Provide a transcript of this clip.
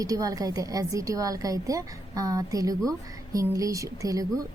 వాళ్ళకైతే, ఎస్జిటి వాళ్ళకైతే తెలుగు, ఇంగ్లీష్, తెలుగు.